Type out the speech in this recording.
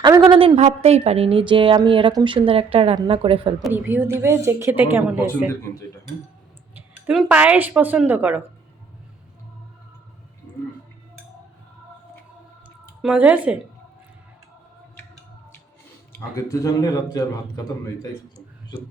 আমি কোনোদিন ভাবতেই পারিনি যে আমি এরকম সুন্দর একটা রান্না করে ফেলবো। রিভিউ দিবে যে খেতে কেমন হয়েছে। পছন্দের কিন্তু এটা, হ্যাঁ। তুমি পায়েস পছন্দ করো? মজা আছে? আগের তো জানলে রাত্রে আর ভাত খেতাম না, এটাই খেতাম। সত্যি।